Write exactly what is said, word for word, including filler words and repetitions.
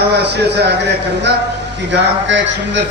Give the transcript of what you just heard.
वासियों से आग्रह करूंगा कि गांव का एक सुंदर।